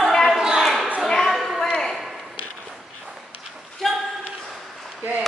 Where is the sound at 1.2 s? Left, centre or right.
Centre.